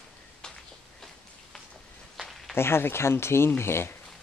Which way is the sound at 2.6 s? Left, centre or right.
Left.